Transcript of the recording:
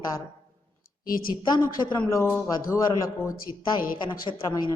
ఈ చిత్తా నక్షత్రంలో వధూవరులకు చిత్తా ఏక నక్షత్రమైన.